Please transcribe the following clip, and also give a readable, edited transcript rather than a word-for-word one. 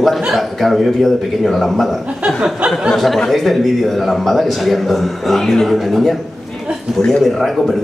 Claro, a mí me pilló de pequeño la lambada. ¿Os acordáis del vídeo de la lambada que salían un niño y una niña? Y ponía berraco, perdido.